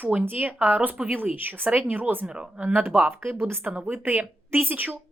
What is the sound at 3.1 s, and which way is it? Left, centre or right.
Speech, right.